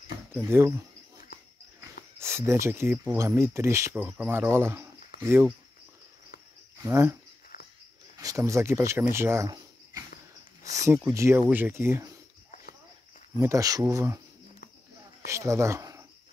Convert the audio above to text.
Entendeu? Acidente aqui, porra, meio triste, porra, pra Marola, eu, né? Estamos aqui praticamente já 5 dias hoje aqui. Muita chuva. Estrada.